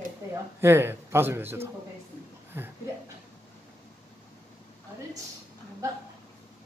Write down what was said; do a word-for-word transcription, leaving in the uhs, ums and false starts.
있대요. 예, 봤습니다, 저도. 보겠습니다. 그래. 그렇지. 한 번.